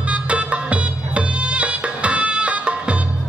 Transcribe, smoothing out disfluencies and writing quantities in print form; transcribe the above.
(no speech)